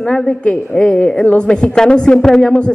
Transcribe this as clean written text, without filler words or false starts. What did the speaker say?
De que los mexicanos siempre habíamos